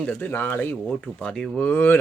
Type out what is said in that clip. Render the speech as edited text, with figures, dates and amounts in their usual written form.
நாளை ஓட்டு பதிவு.